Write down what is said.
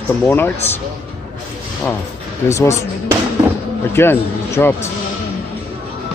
The Monarchs. Ah, this was again dropped.